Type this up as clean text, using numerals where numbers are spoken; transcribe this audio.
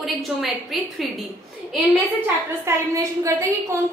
और एक geometry 3D। इनमें से चैप्टर्स का एलिमिनेशन करते हैं कि कौन।